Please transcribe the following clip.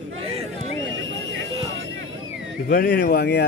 Keeper ni wang ya.